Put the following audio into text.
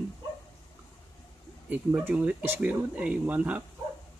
I-convert yung square root ay 1 half.